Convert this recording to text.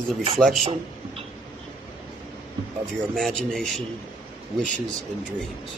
The reflection of your imagination, wishes, and dreams.